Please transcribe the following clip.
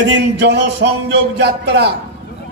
সেদিন জনসংযোগ যাত্রা।